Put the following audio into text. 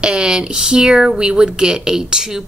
And here we would get a 2.